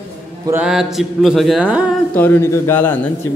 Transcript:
पुरा चिप्लो छ क्या, तरुनीको गाला भन्दा पनि चिप्लो।